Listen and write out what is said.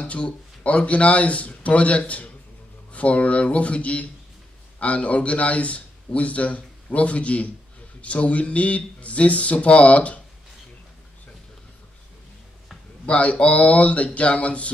To organize project for a refugee and organize with the refugee. So we need this support by all the German.